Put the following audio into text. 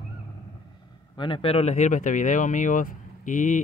Bueno, espero les sirva este video, amigos, y